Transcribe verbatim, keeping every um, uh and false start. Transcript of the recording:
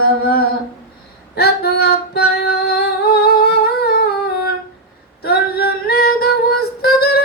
বাবা, এত আপ্যায়ন, তোর জন্য এত।